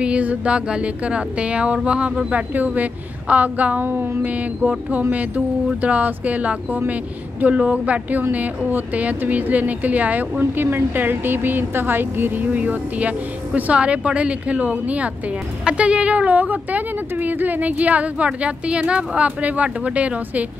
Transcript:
तवीज़ धागा लेकर आते हैं और वहाँ पर बैठे हुए गाँव में, गोठों में, दूर दराज के इलाकों में जो लोग बैठे होते हैं तवीज़ लेने के लिए आए, उनकी मेंटेलिटी भी इंतहाई गिरी हुई होती है। कुछ सारे पढ़े लिखे लोग नहीं आते हैं। अच्छा, ये जो लोग होते हैं जिन्हें तवीज़ लेने की आदत पड़ जाती है ना अपने वड वडेरों से।